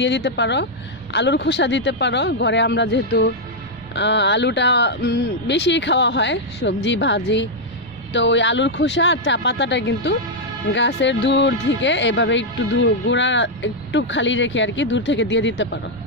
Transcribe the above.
দিয়ে দিতে পারো, আলুর খোসা দিতে পারো। ঘরে আমরা যেহেতু আলুটা বেশি খাওয়া হয়, সবজি ভাজি, তো ওই আলুর খোসা আর চা পাতাটা কিন্তু গাছের দূর থেকে এভাবে একটু গোড়া একটু খালি রেখে আর কি দূর থেকে দিয়ে দিতে পারো।